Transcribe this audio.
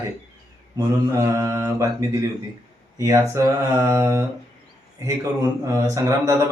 आहे म्हणून बातमी दिली होती. याचं हे करून संग्रामदादा.